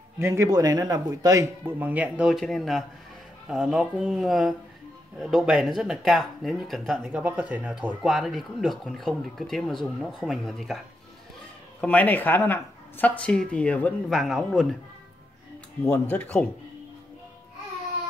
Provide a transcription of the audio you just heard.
Nhưng cái bụi này nó là bụi tây, bụi bằng nhện thôi, cho nên là nó cũng độ bền nó rất là cao. Nếu như cẩn thận thì các bác có thể là thổi qua nó đi cũng được, còn không thì cứ thế mà dùng nó không ảnh hưởng gì cả. Con máy này khá là nặng, sắt xi thì vẫn vàng óng luôn này. Nguồn rất khủng.